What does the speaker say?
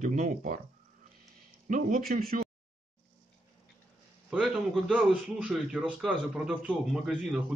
Водяного пара. Ну, в общем, все. Поэтому, когда вы слушаете рассказы продавцов в магазинах о